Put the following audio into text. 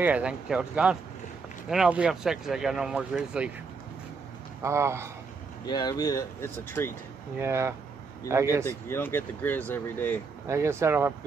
I think, till it's gone. Then I'll be upset because I got no more grizzly. Oh. Yeah, it's a treat. Yeah. You don't get the grizz every day. I guess that'll have to be.